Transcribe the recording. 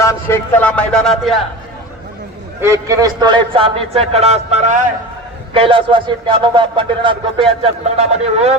शेख, चला मैदानात या. 21 तोळे चांदीचं कडा असणार आहे. कैलासवासी ज्ञानोबा पंढरीनाथ गोपे यांच्या स्मरणामध्ये ओम.